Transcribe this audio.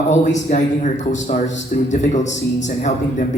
Always guiding her co-stars through difficult scenes and helping them.